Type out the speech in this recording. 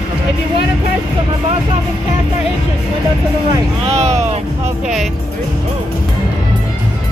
If you want to purchase them, our box office past our entrance, window to the right. Oh, okay.